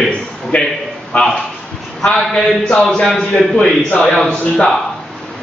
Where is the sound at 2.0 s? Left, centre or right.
Centre.